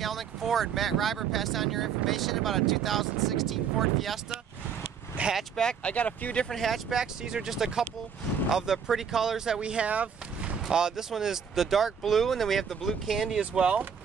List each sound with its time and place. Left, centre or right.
0.0 s speech: centre
5.2 s speech: right
5.9 s speech: left
6.5 s speech: centre
6.9 s speech: centre
9.6 s speech: right
10.7 s speech: centre
13.4 s speech: right